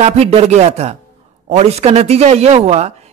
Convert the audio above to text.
काफी डर गया था और इसका नतीजा यह हुआ।